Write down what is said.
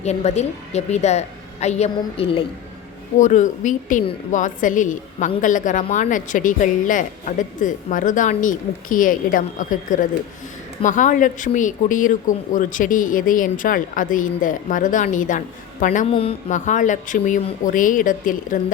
என்பதில் எவ்வித ஐயமும் இல்லை. ஒரு வீட்டின் வாசலில் மங்களகரமான செடிகளில் அடுத்து மருதாணி முக்கிய இடம் வகிக்கிறது. மகாலட்சுமி குடியிருக்கும் ஒரு செடி எது என்றால் அது இந்த மருதாணி தான். பணமும் மகாலட்சுமியும் ஒரே இடத்தில் இருந்தால்.